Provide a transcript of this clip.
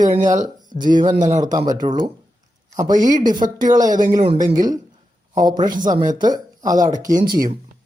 കഴിഞ്ഞാൽ ജീവൻ നിലനിർത്താൻ പറ്റുള്ളൂ. അപ്പോൾ ഈ ഡിഫക്റ്റുകൾ ഏതെങ്കിലും ഉണ്ടെങ്കിൽ ഓപ്പറേഷൻ സമയത്ത് അത് അടയ്ക്കുകയും ചെയ്യും.